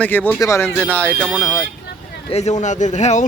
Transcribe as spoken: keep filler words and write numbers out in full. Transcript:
অনেকে বলতে পারেন যে না, এটা মনে হয় এই যে ওনাদের, হ্যাঁ।